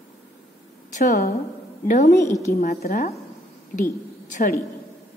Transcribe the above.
छ, ड में ई की मात्रा डी, छड़ी।